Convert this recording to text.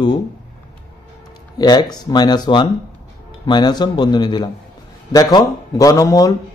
2 x minus 1 minus 1 বন্ধনী দিলাম। দেখো ঘনমূল।